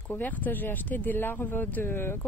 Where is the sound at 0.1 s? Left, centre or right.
Left.